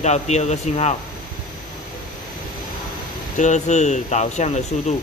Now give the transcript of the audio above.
到第二个信号，这个是导向的速度。